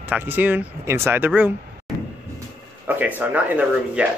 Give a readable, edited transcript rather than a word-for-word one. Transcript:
Talk to you soon, inside the room. Okay, so I'm not in the room yet.